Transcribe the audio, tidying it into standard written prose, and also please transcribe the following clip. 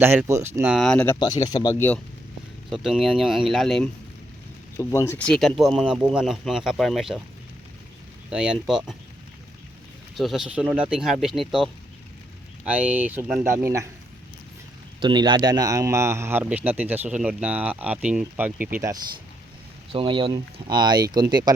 Dahil po na nadapa sila sa bagyo. So tingnan nyo ang ilalim. Sobrang siksikan po ang mga bunga, no, mga ka-farmers, oh. So ayan po. So sa susunod nating harvest nito ay sobrang dami na. Tonelada na ang ma-harvest natin sa susunod na ating pagpipitas. So ngayon ay konti pa.